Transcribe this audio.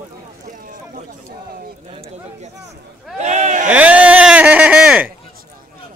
Hey!